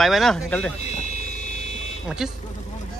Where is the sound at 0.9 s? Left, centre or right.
Centre.